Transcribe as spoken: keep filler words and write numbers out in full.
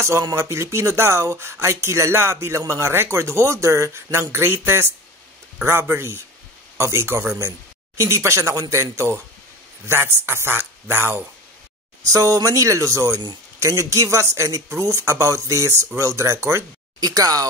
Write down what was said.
O ang mga Pilipino daw ay kilala bilang mga record holder ng greatest robbery of a government. Hindi pa siya nakontento. That's a fact daw. So, Manila Luzon, can you give us any proof about this world record? Ikaw,